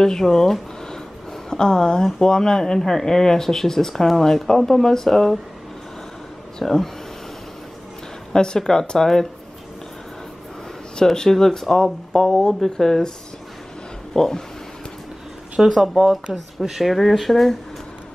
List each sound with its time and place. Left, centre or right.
0.0 s speech: centre
6.6 s speech: centre
8.3 s speech: centre
11.1 s speech: centre
14.1 s speech: centre
15.8 s speech: centre